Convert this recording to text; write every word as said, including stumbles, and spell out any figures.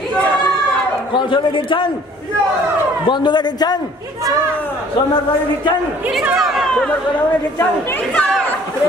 कल्चरले ठिक छन्? बन्दुकले ठिक छन्? समर ठिक छन्? समर बनाउने ठिक छन्?